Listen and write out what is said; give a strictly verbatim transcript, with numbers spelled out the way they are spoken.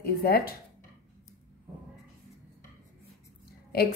Z, X.